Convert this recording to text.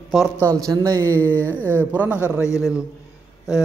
பார்த்தால் சென்னை புறநகர் ரயிலில்.